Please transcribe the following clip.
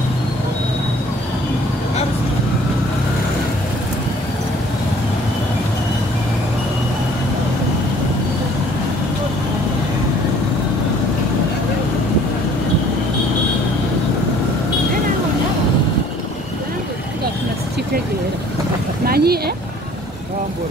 Manyi eh?